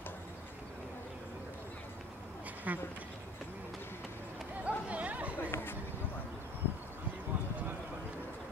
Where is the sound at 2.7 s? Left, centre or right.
Right.